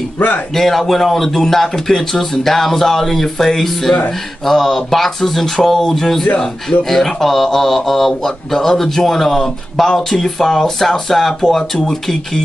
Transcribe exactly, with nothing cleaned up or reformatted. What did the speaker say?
Right. Then I went on to do Knocking Pictures and Diamonds All in Your Face and Right. uh, Boxers and Trojans Yeah, and, and uh, uh, uh, what the other joint, uh, Ball Till You Fall, Southside Part Two with Kiki.